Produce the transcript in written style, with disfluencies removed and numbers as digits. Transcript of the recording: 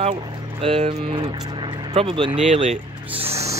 Probably nearly